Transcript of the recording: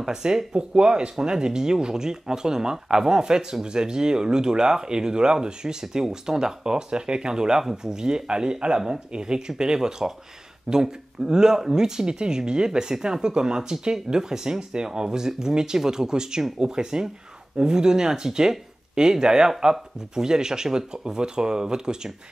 Passé. Pourquoi est-ce qu'on a des billets aujourd'hui entre nos mains? Avant, en fait, vous aviez le dollar et le dollar dessus, c'était au standard or, c'est-à-dire qu'avec un dollar, vous pouviez aller à la banque et récupérer votre or. Donc, l'utilité du billet, c'était un peu comme un ticket de pressing. Vous mettiez votre costume au pressing, on vous donnait un ticket et derrière, hop, vous pouviez aller chercher votre costume.